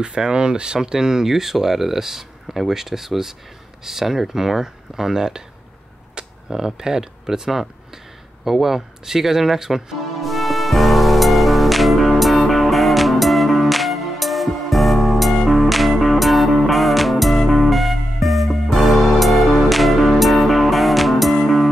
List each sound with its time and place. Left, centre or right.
0.2 s speech: right
0.8 s speech: centre
6.2 s arrow: right
6.5 s speech: centre
10.2 s music: centre